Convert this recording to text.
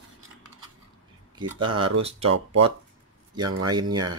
Kita harus copot yang lainnya.